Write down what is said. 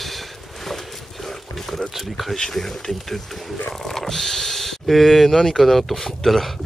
さあ、これから釣り開始でやってみたいと思います。何かなと思ったら、